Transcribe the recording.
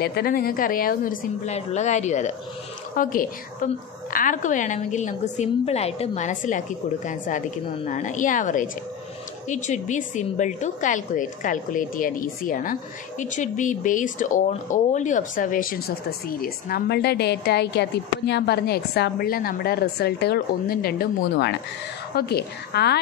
തന്നെ നിങ്ങൾക്കറിയാവുന്ന ഒരു സിമ്പിളായിട്ടുള്ള കാര്യം അത്. ഓക്കെ, അപ്പം ആർക്ക് വേണമെങ്കിലും നമുക്ക് സിമ്പിളായിട്ട് മനസ്സിലാക്കി കൊടുക്കാൻ സാധിക്കുന്ന ഒന്നാണ് ഈ average. It should be simple to calculate. Calculate ചെയ്യാൻ ഈസിയാണ്. It should be based on all the observations of the series. നമ്മളുടെ ഡേറ്റയ്ക്കകത്ത് ഇപ്പം ഞാൻ പറഞ്ഞ എക്സാമ്പിളിൽ നമ്മുടെ റിസൾട്ടുകൾ 1, 2, 3 ആണ്. ഓക്കെ, ആ.